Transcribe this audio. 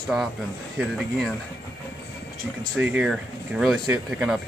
Stop and hit it again. But you can see here, you can really see it picking up